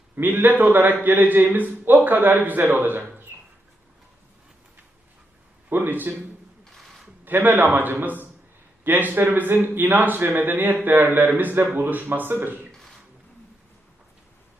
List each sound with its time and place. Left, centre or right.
0.2 s a man's voice: right
5.7 s a man's voice: right
6.7 s a sound: centre
7.3 s speech: right